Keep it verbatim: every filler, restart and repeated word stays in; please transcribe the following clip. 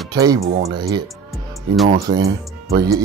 Table on that hit. You know what I'm saying? But you.